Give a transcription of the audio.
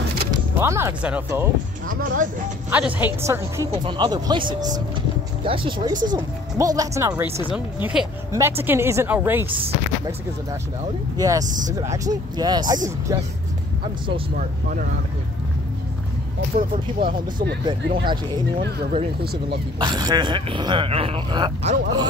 Well, I'm not a xenophobe. I'm not either. I just hate certain people from other places. That's just racism. Well, that's not racism. You can't. Mexican isn't a race. Mexican's a nationality? Yes. Is it actually? Yes. I just guessed. I'm so smart, unironically. For the people at home, this is a little bit. We don't actually hate anyone. We're very inclusive and love people. I don't.